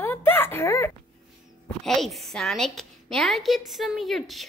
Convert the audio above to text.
That hurt. Hey, Sonic, may I get some of your